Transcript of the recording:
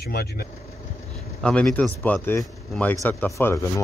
Imagine. Am venit în spate, mai exact afară, că nu.